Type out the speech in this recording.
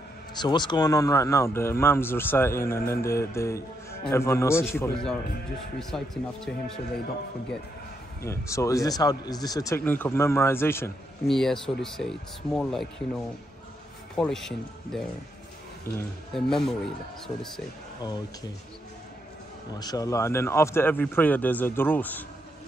So what's going on right now? The imam's reciting and then everyone else is following. Are just reciting after him so they don't forget. Yeah. So is this a technique of memorization? Yeah, so to say. It's more like, you know, polishing their memory, so to say. Okay. MashaAllah. And then after every prayer there's a durus.